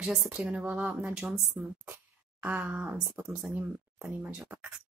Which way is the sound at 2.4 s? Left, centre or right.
Right.